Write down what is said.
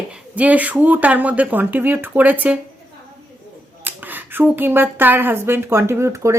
যে সু তার মধ্যে কন্ট্রিবিউট করেছে, সু কিংবা তার হাজবেন্ড কন্ট্রিবিউট।